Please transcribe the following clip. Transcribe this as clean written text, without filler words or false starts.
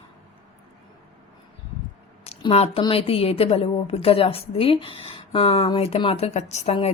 మా అత్తమ్మ అయితే ఇవి అయితే భలే ఓపికగా చేస్తుంది. ఆమె అయితే మాత్రం ఖచ్చితంగా.